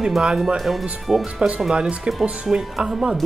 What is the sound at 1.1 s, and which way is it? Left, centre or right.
Speech, right.